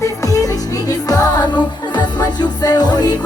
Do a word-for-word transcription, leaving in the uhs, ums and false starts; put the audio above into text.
Стіжечки дістану, засмачу все олійкою.